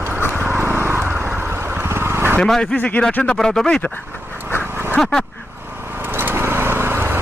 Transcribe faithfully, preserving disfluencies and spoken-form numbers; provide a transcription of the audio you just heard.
Es más difícil que ir a ochenta por autopista.